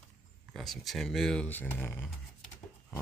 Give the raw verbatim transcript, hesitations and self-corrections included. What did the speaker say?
Got some ten mils and uh,